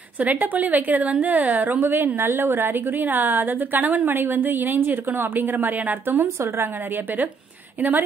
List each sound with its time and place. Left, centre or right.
0.2 s a woman's voice: right
6.4 s a woman's voice: right